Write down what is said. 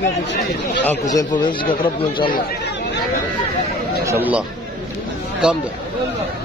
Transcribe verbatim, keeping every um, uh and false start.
حالكم زي الفل، يرزقك ربنا ان شاء الله. ان شاء الله. كم ده؟